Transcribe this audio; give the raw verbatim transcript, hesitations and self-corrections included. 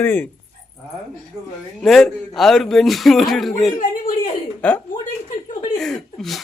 நேர் அவர் பெண்ணி போட்டுட்டு இருக்காரு. பண்ணி முடியாது. ஆ? மூட்டைக்கு பண்ணி முடியாது.